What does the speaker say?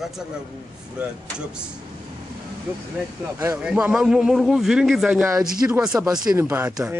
Akatanga kuvhura Jobs. Muri kuvhiringidza Nyaya tichiti kwaSebastian Mbata.